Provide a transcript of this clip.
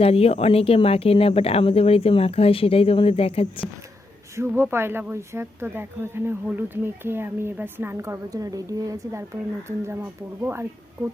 জানিও। অনেকে মাখে না, বাট আমাদের বাড়িতে মাখা হয়, সেটাই তোমাদের দেখাচ্ছি। শুভ পয়লা বৈশাখ। তো দেখো এখানে হলুদ মেখে আমি এবার স্নান করবার জন্য রেডি হয়ে গেছি। তারপরে নতুন জামা পরবো। আর।